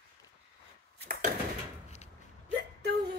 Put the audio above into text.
Those are